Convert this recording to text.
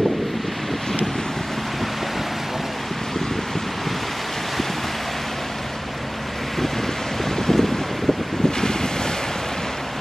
(no speech)